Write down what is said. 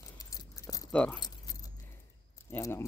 Tractor. Yan, oh.